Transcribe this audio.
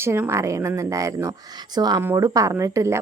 അറിയണമെന്നുണ്ടായിരുന്നു. So അമ്മോട് പറഞ്ഞിട്ടില്ല.